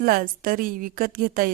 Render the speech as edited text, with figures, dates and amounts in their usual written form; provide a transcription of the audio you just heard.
तरी विकत घेता.